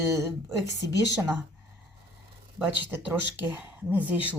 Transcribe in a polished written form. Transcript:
Ексібішена, бачите, трошки не зійшло.